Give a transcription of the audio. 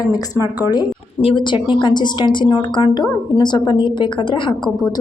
Mix ಮಾಡ್ಕೊಳ್ಳಿ. ನೀವು chutney consistency ನೋಡ್ಕೊಂಡು ಇನ್ನೂ ಸ್ವಲ್ಪ ನೀರು ಬೇಕಾದರೆ ಹಾಕ್ಕೋಬೋದು.